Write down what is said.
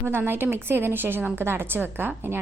അപ്പോൾ നന്നായിട്ട് മിക്സ് ചെയ്തതിന് ശേഷം നമുക്കിത് അടച്ച് വെക്കാം. ഇനി